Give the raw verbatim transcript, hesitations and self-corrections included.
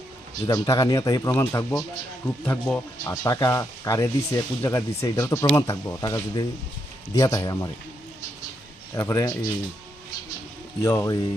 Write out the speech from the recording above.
যদি আমি টাকা নিয়ে তাই প্রমাণ থাকবো, প্রুফ থাকবো। আর টাকা কারে দিছে, কোন জায়গায় দিছে, এটারও তো প্রমাণ থাকবো, টাকা যদি দিয়া থাকে আমারে। তারপরে এই ইয়ে ওই।